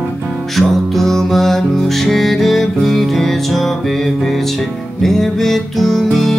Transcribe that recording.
শত মানুষের ভিড়ে যবে বেছে নেবে তুমি।